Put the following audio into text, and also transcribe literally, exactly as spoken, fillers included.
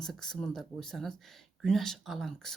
Qısmında qoysanız, günəş alan qısım.